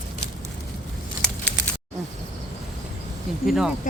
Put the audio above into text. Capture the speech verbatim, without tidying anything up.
นี่พี่น้อง